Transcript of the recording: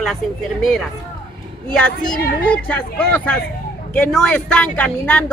Las enfermeras. Y así muchas cosas que no están caminando.